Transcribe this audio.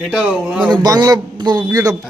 এটা মানে বাংলা ইয়েটা।